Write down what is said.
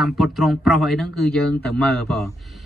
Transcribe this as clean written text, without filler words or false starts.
ពុទ្ធទ្រង់ប្រុសអីហ្នឹងគឺយើងទៅមើលបង។